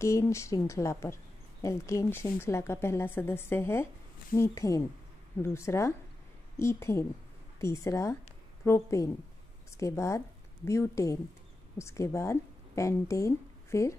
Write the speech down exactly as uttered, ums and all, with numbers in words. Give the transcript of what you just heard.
Alkene श्रृंखला पर। Alkene श्रृंखला का पहला सदस्य है मीथेन, दूसरा ईथेन, तीसरा प्रोपेन, उसके बाद ब्यूटेन, उसके बाद पेंटेन, फिर।